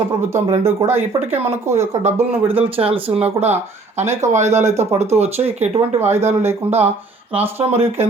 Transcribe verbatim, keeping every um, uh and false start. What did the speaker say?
ప్రభుత్వం రెండు కూడా ఇప్పటికే మనకు ఈ యొక్క డబ్బులను విడుదల చేయాల్సి ఉన్నా కూడా అనేక వాయిదాలు అయితే పడుతూ వచ్చాయి. ఇక ఎటువంటి వాయిదాలు లేకుండా రాష్ట్ర మరియు కేంద్ర.